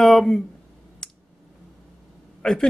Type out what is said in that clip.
I've been